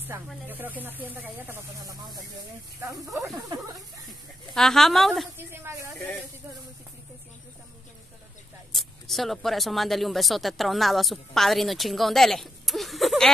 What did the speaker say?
Yo creo que una tienda galleta para poner la Mauda el día de hoy. Tampoco. Ajá, Mauda. Muchísimas gracias, Diosito lo multiplique siempre, está muy bonito los detalles. Solo por eso mándale un besote tronado a su padrino chingón, dele.